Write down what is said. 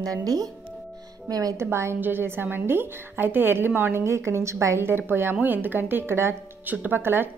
ఉందండి. మేమైతే బాగా ఎంజాయ్ చేసామండి. అయితే ఎర్లీ మార్నింగే ఇక్కడ నుంచి బయలుదేరిపోయాము. ఎందుకంటే ఇక్కడ చుట్టుపక్కల